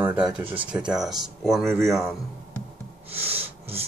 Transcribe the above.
Deck is just kick ass. Or maybe